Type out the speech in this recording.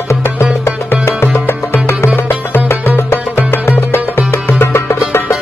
(no speech)